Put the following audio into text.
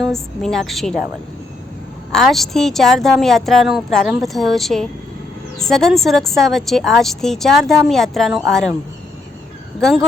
News, Meenakshi Raval. આજથી ચારધામ યાત્રાનો પ્રારંભ થયો છે. સઘન સુરક્ષા વચ્ચે આજથી ચારધામ યાત્રાનો આરંભ. ગંગો.